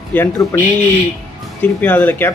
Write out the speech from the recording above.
Enter பண்ணி திருப்பி அதில்.